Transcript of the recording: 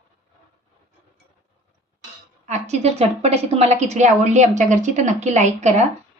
आजची जर झटपट अशी तुम्हाला खिचडी आवडली आमच्या घरची तर नक्की लाईक करा.